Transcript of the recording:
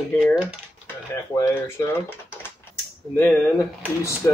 Here, about halfway or so. And then these